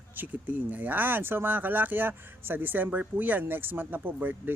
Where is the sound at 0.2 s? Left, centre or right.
Right.